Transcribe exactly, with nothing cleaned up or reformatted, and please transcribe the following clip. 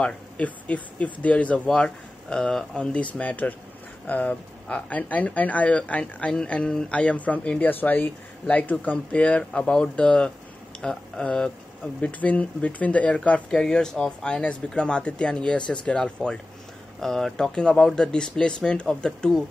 If if if there is a war uh, on this matter. Uh, and, and, and I and, and, and I am from India, so I like to compare about the uh, uh, between between the aircraft carriers of I N S Vikramaditya and U S S Gerald Ford. Uh, talking about the displacement of the two.